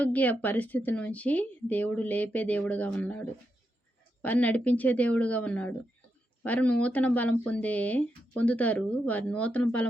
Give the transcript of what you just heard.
ఆరోగ్య పరిస్థితి నుంచి దేవుడు లేపే దేవుడుగా ఉన్నాడు. వారిని నడిపించే దేవుడుగా ఉన్నాడు. వారు నూతన బలం పొందుతారు. వారు నూతన బలం.